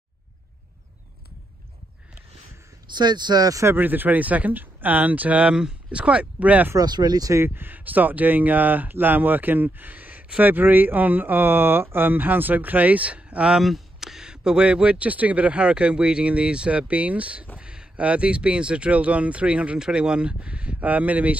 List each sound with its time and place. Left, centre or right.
3.7 s speech: right
5.4 s speech: centre
7.3 s speech: right
13.6 s speech: centre; by 20.7 s right
20.8 s speech: right